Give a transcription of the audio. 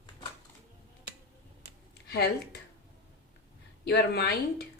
Health, your mind.